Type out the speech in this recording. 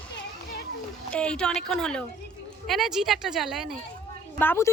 এইটা অনেকক্ষণ হলো। এনে জিত একটা জ্বালা এনে বাবু তুই।